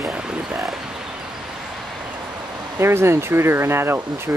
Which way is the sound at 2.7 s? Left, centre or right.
Right.